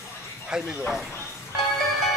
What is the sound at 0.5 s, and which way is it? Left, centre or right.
Speech, centre.